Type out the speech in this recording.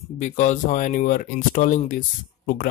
because when you are installing this program.